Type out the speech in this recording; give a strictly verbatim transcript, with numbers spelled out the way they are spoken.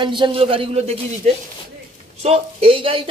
কন্ডিশনগুলো গাড়িগুলো দেখিয়ে দিতে। সো এই গাড়িটা।